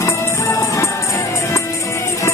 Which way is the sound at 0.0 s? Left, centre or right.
Left.